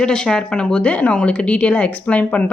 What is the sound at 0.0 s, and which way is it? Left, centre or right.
A woman's voice, centre.